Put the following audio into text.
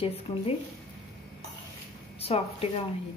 చేసుకుంది, సాఫ్ట్గా.